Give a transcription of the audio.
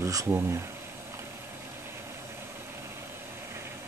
Пришло мне.